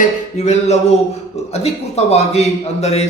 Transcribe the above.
ಇವೆಲ್ಲವೂ ಅಧಿಕೃತವಾಗಿ ಅಂದರೆ.